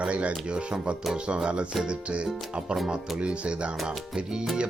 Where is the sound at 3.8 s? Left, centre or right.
Centre.